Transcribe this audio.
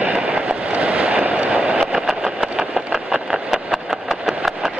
(no speech)